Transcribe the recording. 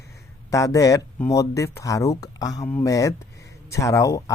তাদের মধ্যে ফারুক আহমেদ ছাড়াও।